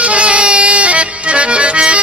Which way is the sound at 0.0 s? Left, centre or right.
Right.